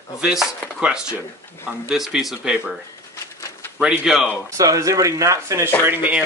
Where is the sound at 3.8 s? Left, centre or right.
Centre.